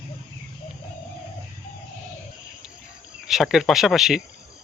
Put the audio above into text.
শাকের পাশাপাশি।